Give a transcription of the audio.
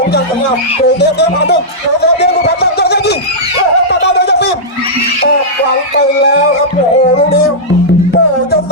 อย่างสวยงามโจเซฟเลี้ยงผ่านหนึ่งโจเซฟเลี้ยงดูผ่านหนึ่งโจเซฟยิงโอ้โหตัดได้โดยเจ้าฟิล์ม ออกหลังไปแล้วครับโอ้โหลูกนี้ โอ้โหเจ้า